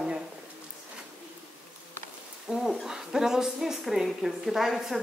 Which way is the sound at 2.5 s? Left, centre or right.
Centre.